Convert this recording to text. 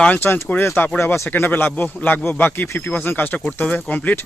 Lunch টাঞ্চ করে তারপরে আবার সেকেন্ড হাফে লাগবো, বাকি 50% কাজটা করতে হবে কমপ্লিট।